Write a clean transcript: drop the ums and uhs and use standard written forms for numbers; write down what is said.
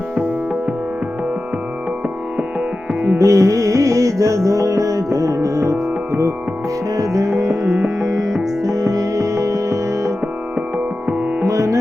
ಬೀಜದೊಳಗಣ ವೃಕ್ಷದಂತೆ. ಮನ.